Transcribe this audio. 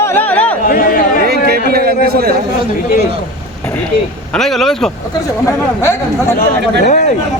ఏం కేబుల్ కనిపిస్తుంది అన్న? ఇగో లోకేష్కో.